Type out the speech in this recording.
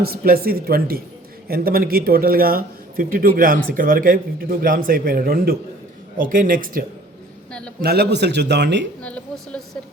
Plus ఇది 20, ఎంత మనకి టోటల్గా 52 గ్రామ్స్. ఇక్కడ వరకు 52 గ్రామ్స్ అయిపోయినాయి రెండు. ఓకే, నెక్స్ట్ నల్ల పూసలు చూద్దామండి. నల్ల పూసలు వచ్చేసరికి.